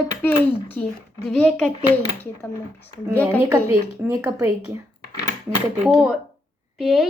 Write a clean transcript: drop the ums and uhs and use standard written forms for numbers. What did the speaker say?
Копейки. 2 копейки там написано. Две Не, не копейки, не копейки. Не копейки. Копейки.